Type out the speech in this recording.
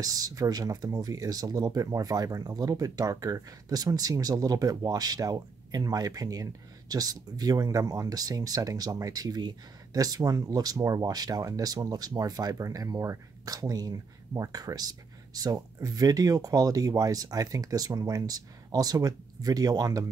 This version of the movie is a little bit more vibrant, a little bit darker. This one seems a little bit washed out, in my opinion, just viewing them on the same settings on my TV. This one looks more washed out, and this one looks more vibrant and more clean, more crisp. So video quality wise, I think this one wins. Also with video on the